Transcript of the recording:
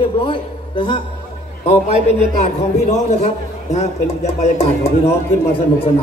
รียบร้อยนะฮะ ต่อไปเป็นบรรยากาศของพี่น้องนะครับนะฮะเป็นบรรยากาศของพี่น้องขึ้นมาสนุกสนาน